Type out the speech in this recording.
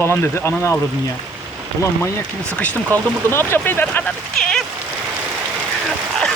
Falan dedi. Ananı avradın ya. Ulan manyak gibi sıkıştım kaldım burada. Ne yapacağım beyler? Ananı.